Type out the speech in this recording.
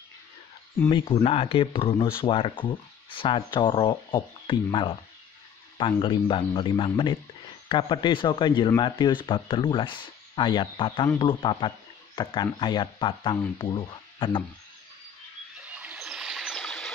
Migunakake Brana Swarga sacara optimal. Panglimbang 5 menit kapethik saka Injil Matius bab 13 ayat 44 tekan ayat 46.